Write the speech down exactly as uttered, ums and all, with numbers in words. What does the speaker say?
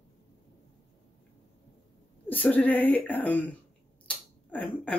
So today, um, I'm, I'm